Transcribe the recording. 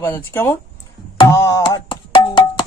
বাজাচ্ছি, কেমন? 8 2।